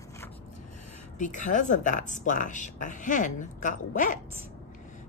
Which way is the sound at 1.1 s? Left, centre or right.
Left.